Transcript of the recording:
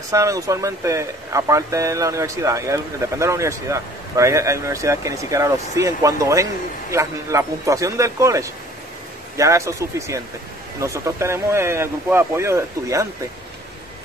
Examen usualmente, aparte en la universidad, y depende de la universidad, pero hay universidades que ni siquiera los exigen. Cuando ven la puntuación del college, ya eso es suficiente. Nosotros tenemos en el grupo de apoyo de estudiantes.